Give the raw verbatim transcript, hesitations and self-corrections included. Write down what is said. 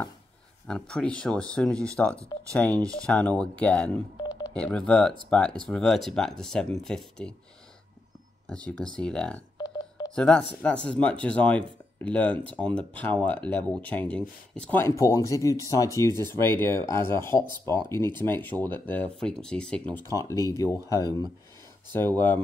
And I'm pretty sure as soon as you start to change channel again, it reverts back, it's reverted back to seven fifty, as you can see there. So that's, that's as much as I've learnt on the power level changing. It's quite important because if you decide to use this radio as a hotspot, you need to make sure that the frequency signals can't leave your home. So um,